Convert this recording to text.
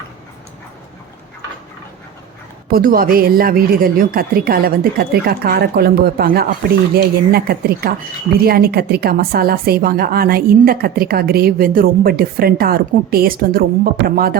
பொதுவாகவே எல்லா வீடுகள்லையும் கத்திரிக்காயில் வந்து கத்திரிக்காய் கார குழம்பு வைப்பாங்க. அப்படி இல்லையா எண்ணெய் கத்திரிக்காய், பிரியாணி கத்திரிக்காய் மசாலா செய்வாங்க. ஆனால் இந்த கத்திரிக்காய் கிரேவி வந்து ரொம்ப டிஃப்ரெண்ட்டாக இருக்கும். டேஸ்ட் வந்து ரொம்ப பிரமாதம்.